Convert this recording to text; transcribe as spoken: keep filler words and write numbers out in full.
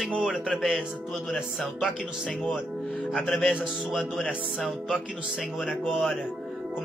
Senhor através da tua adoração. Toque no Senhor através da sua adoração. Toque no Senhor agora.